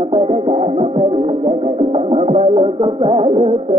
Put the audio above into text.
పద గమ పరి గ గమ పలుకు పలుకు.